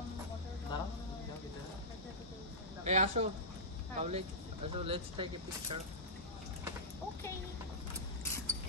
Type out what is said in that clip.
দাঁড়াও, এই আসো পাবলিক, আসো, let's take a picture. Okay.